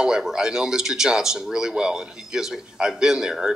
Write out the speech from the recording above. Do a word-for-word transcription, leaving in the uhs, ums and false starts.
However, I know Mister Johnson really well, and he gives me, I've been there.